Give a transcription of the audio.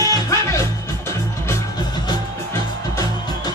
Hake.